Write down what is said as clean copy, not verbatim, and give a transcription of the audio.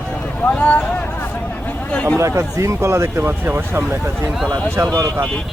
আমরা একটা জিন কলা দেখতে পাচ্ছি, আমার সামনে একটা জিন কলা, বিশাল বড় কাঁদি।